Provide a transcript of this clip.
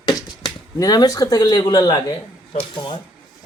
নিরামিষ খেতে গেলে এগুলো লাগে সবসময়।